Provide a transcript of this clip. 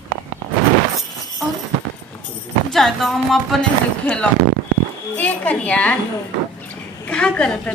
और जाए तो हम अपने से खेलब। ए कन्या, कहाँ करत?